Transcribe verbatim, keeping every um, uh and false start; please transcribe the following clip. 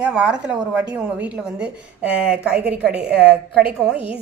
வாரத்தில் ஒரு வாட்டி உங்கள் வீட்டில் வந்து காய்கறி கடை கிடைக்கும். ஈஸி.